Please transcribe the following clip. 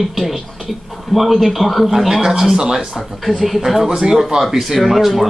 Why would they park over there? I think that's just the light stuck up there. If it was a UFO, I'd be seeing much more.